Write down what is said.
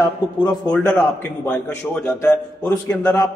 आपको पूरा फोल्डर आपके मोबाइल का शो हो जाता है और उसके अंदर आप।